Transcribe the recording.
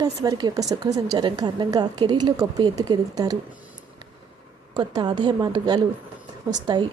రాశి వారికి యొక్క శుక్ర సంచారం కారణంగా కెరీర్లో గొప్ప ఎత్తుకు ఎదుగుతారు. కొత్త ఆదాయ మార్గాలు వస్తాయి.